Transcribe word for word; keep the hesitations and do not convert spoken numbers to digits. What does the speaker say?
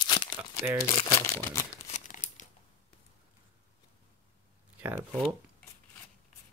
Oh, there's a tough one. Catapult.